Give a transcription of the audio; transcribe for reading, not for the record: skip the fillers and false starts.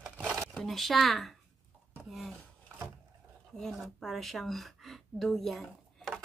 Ito na siya. Ayan. Ayan, oh, para siyang duyan.